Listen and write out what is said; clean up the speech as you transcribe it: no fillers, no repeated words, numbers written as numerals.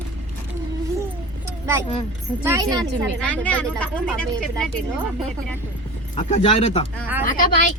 Bye bye Nani, సరేనా? దెబ్బలు తినకు, మమ్మీ చెప్పినట్టు. అక్క జాగ్రత్త. అక్క బాయ్.